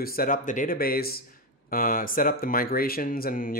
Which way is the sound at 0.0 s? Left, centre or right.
Left.